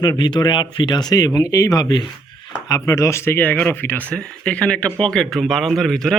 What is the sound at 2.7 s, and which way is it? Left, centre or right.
Speech, left.